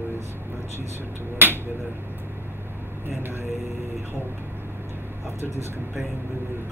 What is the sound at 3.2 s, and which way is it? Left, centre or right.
Speech, right.